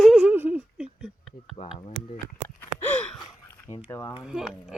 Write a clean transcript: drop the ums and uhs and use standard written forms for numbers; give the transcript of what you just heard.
เฮ็ดบาปมันเด้ เห็นแต่ว่ามันห้อย